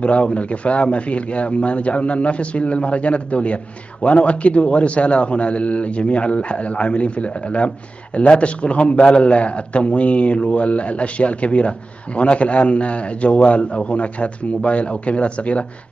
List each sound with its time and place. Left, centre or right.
0.0 s a man's voice: left